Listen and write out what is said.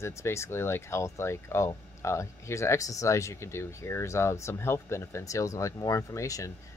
It's basically like health, like, oh, here's an exercise you can do. Here's some health benefits. Here's like more information.